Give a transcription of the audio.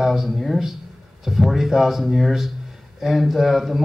Years to 40,000 years. And the